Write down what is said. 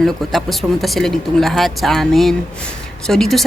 Ko. Tapos pumunta sila ditong lahat sa amin. So dito sa